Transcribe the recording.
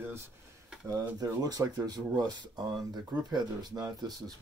Is there looks like there's a rust on the group head. There's not. This is